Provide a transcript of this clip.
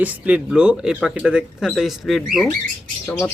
Split blue, এই পাখিটা দেখতেছেন, এটা স্প্লিট ব্লু, চমৎকার।